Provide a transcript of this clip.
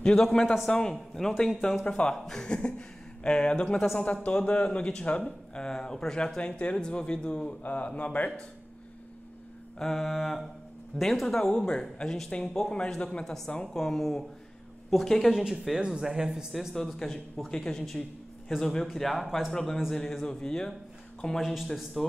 De documentação, eu não tenho tanto para falar. A documentação está toda no GitHub. O projeto é inteiro desenvolvido no aberto. Dentro da Uber, a gente tem um pouco mais de documentação, como por que que a gente fez os RFCs todos, por que que a gente resolveu criar, quais problemas ele resolvia, como a gente testou.